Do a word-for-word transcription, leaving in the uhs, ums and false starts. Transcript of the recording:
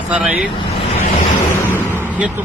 असा राहील हे.